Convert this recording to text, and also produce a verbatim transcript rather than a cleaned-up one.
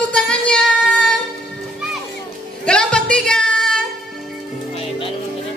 Tangannya. Kelompok tiga.